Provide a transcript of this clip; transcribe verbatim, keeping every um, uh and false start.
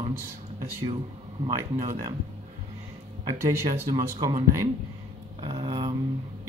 As you might know them. Aiptasia is the most common name. Um,